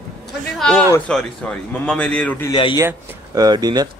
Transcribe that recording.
ओ sorry sorry, मम्मा मेरे लिए रोटी ले आई है डिनर।